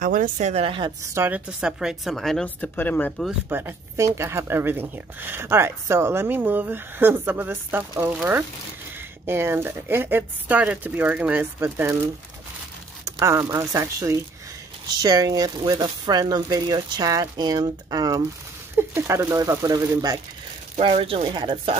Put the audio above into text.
I want to say that I had started to separate some items to put in my booth, but I think I have everything here. All right, so let me move some of this stuff over. And it started to be organized, but then I was actually sharing it with a friend on video chat, and I don't know if I put everything back where I originally had it. So